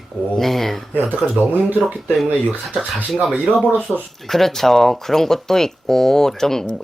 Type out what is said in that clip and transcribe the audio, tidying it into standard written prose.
있고 네. 그냥 여태까지 너무 힘들었기 때문에 이거 살짝 자신감을 잃어버렸을 수도 있고. 그렇죠. 그런 것도 있고 좀.